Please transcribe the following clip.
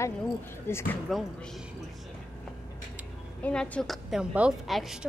I knew this corona shit. And I took them both extra.